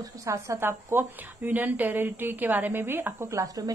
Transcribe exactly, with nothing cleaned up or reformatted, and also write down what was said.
उसके साथ साथ आपको यूनियन टेरिटरी के बारे में भी आपको क्लास टू में।